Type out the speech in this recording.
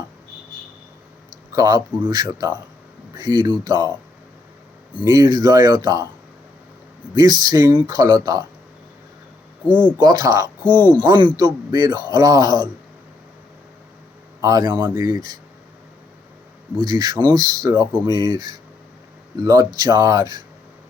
কাপুরুষতা, ভীরুতা, নির্দয়তা, বিশৃঙ্খলতা, কুকথা, কুমন্তব্যের হলাহল আজ আমাদের বুঝি সমস্ত রকমের লজ্জার।